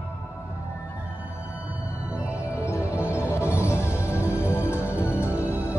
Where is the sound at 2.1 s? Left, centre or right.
Centre.